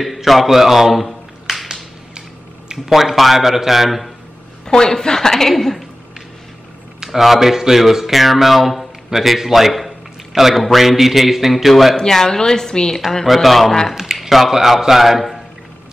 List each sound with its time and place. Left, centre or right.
0.0 s speech: centre
1.5 s a sound: centre
2.9 s speech: centre
4.6 s a woman's voice: left; by 5.9 s centre
7.1 s speech: centre
12.0 s a woman's voice: centre
13.2 s speech: centre
14.3 s speech: centre